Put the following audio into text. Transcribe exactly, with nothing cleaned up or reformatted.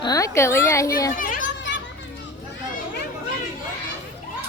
อ๋อเกิดไว้ยาเฮีย